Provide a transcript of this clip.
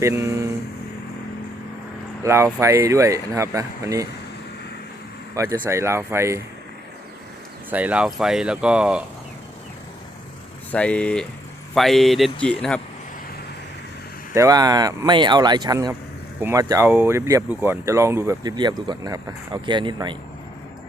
เป็น ราวไฟด้วยนะครับนะวันนี้ ว่าจะใส่ราวไฟ ใส่ราวไฟแล้วก็ ใส่ ไฟเดนจินะครับ แต่ว่าไม่เอาหลายชั้นครับ ผมว่าจะเอาเรียบๆดูก่อน จะลองดูแบบเรียบๆดูก่อนนะครับเอาแค่นิดหน่อย